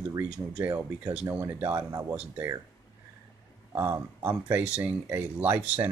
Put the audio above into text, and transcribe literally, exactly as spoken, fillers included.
The regional jail because no one had died and I wasn't there. Um, I'm facing a life sentence.